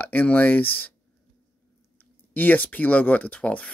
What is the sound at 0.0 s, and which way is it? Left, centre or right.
Speech, left.